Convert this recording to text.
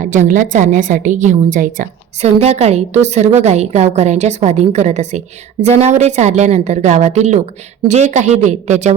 जंगलात चारण्यासाठी घेऊन जायचा. संध्याकाळी तो सर्व गायी गावकऱ्यांच्या स्वाधीन करत असे. जनावरे चारल्यानंतर गावातील लोक जे काही देत त्याच्यावर.